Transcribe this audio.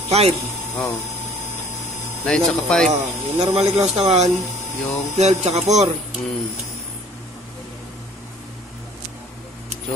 5. Oh. 9 tsaka 5. Yung normally close naman, Yung 12 tsaka 4.